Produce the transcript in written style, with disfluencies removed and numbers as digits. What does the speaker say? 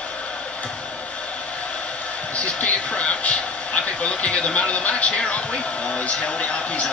This is Peter Crouch. I think we're looking at the man of the match here, aren't we? Oh, he's held it up. He's